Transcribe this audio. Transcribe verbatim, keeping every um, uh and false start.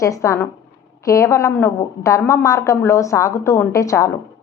చేస్తాను. కేవలం నువ్వు ధర్మ మార్గంలో సాగుతూ ఉంటే చాలు.